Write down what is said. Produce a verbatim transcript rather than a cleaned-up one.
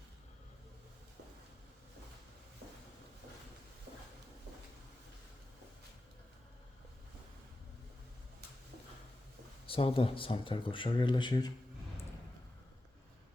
Sağda sanitar qovşaq yerləşir.